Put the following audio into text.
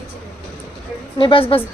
नहीं, बस बस।